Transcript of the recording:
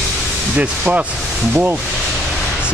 Здесь паз, болт.